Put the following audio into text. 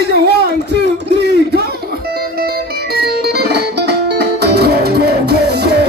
1, 2, 3, go! Go, go, go, go.